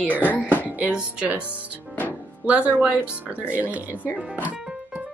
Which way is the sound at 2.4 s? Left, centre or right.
Right.